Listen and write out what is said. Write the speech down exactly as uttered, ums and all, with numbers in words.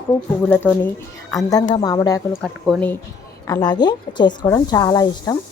పువ్వులతోని అందంగా మామిడాకులు కట్టుకొని అలాగే చేసుకోవడం చాలా ఇష్టం.